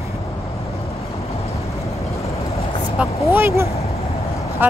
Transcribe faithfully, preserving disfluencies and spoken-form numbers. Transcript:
Спокойно.